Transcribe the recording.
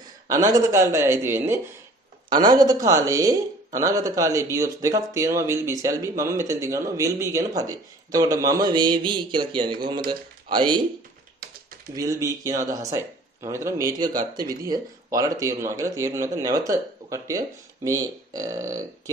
අනාගත කාලයට අයිති වෙන්නේ. අනාගත කාලයේ be verbs දෙකක් තියෙනවා, will be, shall be. මම මෙතනදී ගන්නවා will be කියන පදේ. එතකොට මම වේවි කියලා කියන්නේ කොහොමද? I will be කියන අදහසයි. මම හිතනවා මේ ටික ගත්ත විදිහ ඔයාලට තේරුණා කියලා. තේරුණ නැත්නම් නැවත කට්ටිය මේ.